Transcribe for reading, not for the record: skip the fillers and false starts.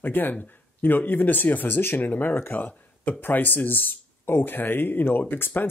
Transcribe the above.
Again, you know, even to see a physician in America, the price is okay, you know, expensive.